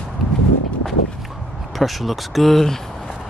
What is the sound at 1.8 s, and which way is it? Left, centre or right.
Speech, centre.